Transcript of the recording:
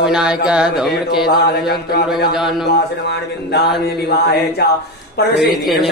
विनायक धूम्रकेतुर्योक्तमरोजानं विवाहे च।